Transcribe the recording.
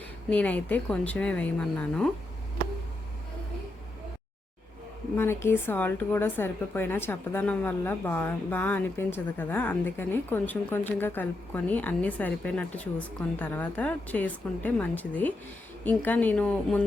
నేనైతే కొంచెమే వేయమన్నాను. మనకి సాల్ట్ కూడా సరిపోయినా చప్పదనం వల్ల బాగా అనిపించదు కదా, అందుకని కొంచెం కొంచెంగా కలుపుకొని అన్నీ సరిపోయినట్టు చూసుకున్న తర్వాత చేసుకుంటే మంచిది. ఇంకా నేను ముందు.